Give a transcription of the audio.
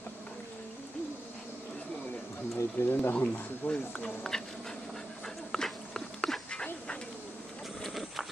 泣いてるんだもんな。すごいですね。